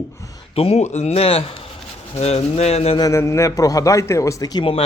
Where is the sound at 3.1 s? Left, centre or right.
Left.